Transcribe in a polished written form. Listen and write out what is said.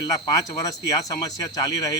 છેલ્લા 5 વર્ષથી આ સમસ્યા ચાલી રહી.